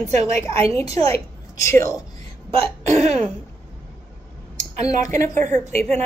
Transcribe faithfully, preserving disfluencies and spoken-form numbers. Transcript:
And so like I need to like chill, but I'm not gonna put her playpen